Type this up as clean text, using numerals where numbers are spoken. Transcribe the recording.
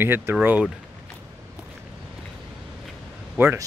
We hit the road. Where to